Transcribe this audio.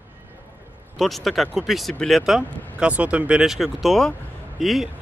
Точно така, купих си билета, касовата ми бележка е готова и